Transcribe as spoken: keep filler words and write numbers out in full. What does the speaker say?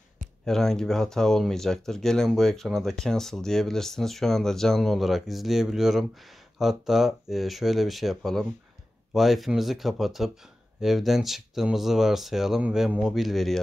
Herhangi bir hata olmayacaktır. Gelen bu ekrana da cancel diyebilirsiniz. Şu anda canlı olarak izleyebiliyorum. Hatta e, şöyle bir şey yapalım. Wi-Fi'mizi kapatıp evden çıktığımızı varsayalım ve mobil veriyi.